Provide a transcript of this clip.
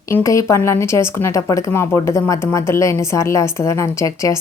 ఇంకా ఈ పనులన్నీ చేసుకునేటప్పటికి మా బుడ్డది మధ్య మధ్యలో ఎన్నిసార్లు వేస్తుందో నన్ను చెక్.